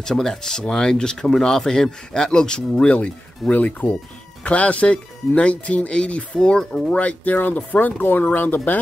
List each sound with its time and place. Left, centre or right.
0.0 s speech: centre; by 8.5 s left